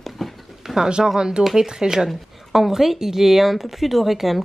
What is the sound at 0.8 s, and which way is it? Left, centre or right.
A woman's voice, centre.